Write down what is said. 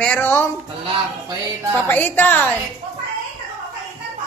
Merong Papaitan. Papaitan.